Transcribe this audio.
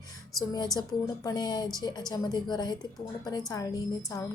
So मी याचं पूर्णपणे जे याच्यामध्ये गर आहे ते पूर्णपणे चाळणीने चाळून.